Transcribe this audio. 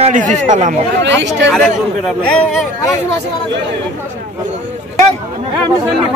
দিছি সালাম।